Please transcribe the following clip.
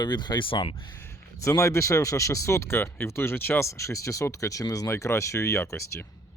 Від Хайсан. Це найдешевша 600 і в той же час 600 чи не з найкращої якості.